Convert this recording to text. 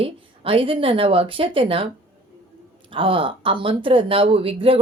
ಇದನ್ನು ನಾವು ಅಕ್ಷತೆನ ಆ ಮಂತ್ರ ನಾವು ವಿಗ್ರಹ.